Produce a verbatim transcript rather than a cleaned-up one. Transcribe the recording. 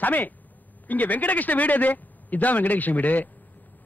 சாமி, இங்க வெங்கடகிருஷ்ண வீடு எது? இதுதான் வெங்கடகிருஷ்ணன் வீடு.